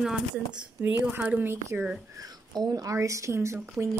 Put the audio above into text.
Nonsense video how to make your own RS James McQueen.